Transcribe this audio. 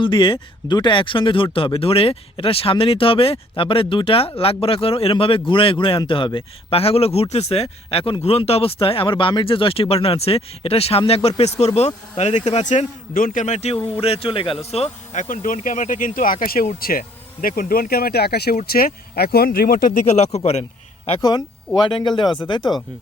দিয়ে দুটো একসঙ্গে ধরতে হবে, ধরে এটা সামনে নিতে হবে, তারপরে দুটা লাখ বরাবর এরমভাবে ঘুরায় ঘুরায় আনতে হবে। পাখাগুলো ঘুরতেছে। এখন ঘুরন্ত অবস্থায় আমার বামের যে জয়স্টিক বাটন আছে এটা সামনে একবার প্রেস করব, তাহলে দেখতে পাচ্ছেন ড্রোন ক্যামেরাটি উড়ে চলে গেল। সো এখন ড্রোন ক্যামেরাটা কিন্তু আকাশে উঠছে। দেখুন ড্রোন ক্যামেরাটি আকাশে উঠছে। এখন রিমোটের দিকে লক্ষ্য করেন, এখন ওয়াইড অ্যাঙ্গেল দেওয়া আছে, তাই তো?